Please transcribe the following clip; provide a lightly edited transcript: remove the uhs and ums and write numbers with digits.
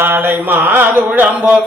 மாதுளம்போ.